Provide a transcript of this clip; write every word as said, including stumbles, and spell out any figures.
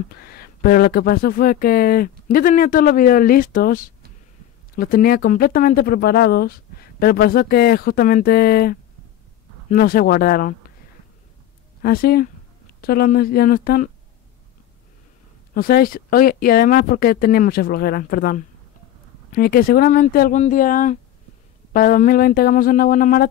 Pero lo que pasó fue que yo tenía todos los videos listos, los tenía completamente preparados, pero pasó que justamente no se guardaron. Así, solo no, ya no están. O sea, oye, y además porque tenía mucha flojera, perdón. Y que seguramente algún día para dos mil veinte hagamos una buena maratón.